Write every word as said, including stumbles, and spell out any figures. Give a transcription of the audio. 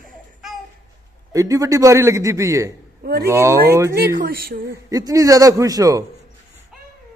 AD बड़ी बारी लगती पई है। मैं इतनी खुश हूँ। इतनी ज्यादा खुश हो।